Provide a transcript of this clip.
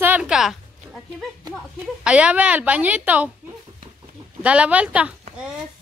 Cerca. Aquí ve, no, aquí ve. Allá ve el bañito. Da la vuelta.